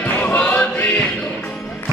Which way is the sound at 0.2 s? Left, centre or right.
Centre.